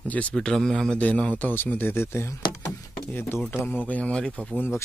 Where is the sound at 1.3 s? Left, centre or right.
Left.